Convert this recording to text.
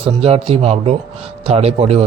સમજાવટથી મામલો થાળે પડ્યો.